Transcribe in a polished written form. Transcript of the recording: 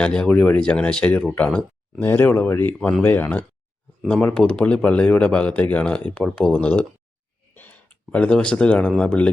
ഞാലിയാകുഴി വഴി ചങ്ങനാശ്ശേരി റൂട്ടാണ്. നേരെയുള്ള വഴി വൺ വേ ആണ്. നമ്മൾ പുതുപ്പള്ളി പള്ളിയുടെ ഭാഗത്തേക്കാണ് ഇപ്പോൾ പോകുന്നത്. വലതുവശത്ത് കാണുന്ന ബിൽഡിംഗ്.